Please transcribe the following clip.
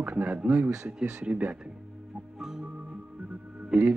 На одной высоте с ребятами. И